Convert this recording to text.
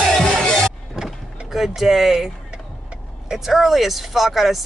Good day. It's early as fuck on a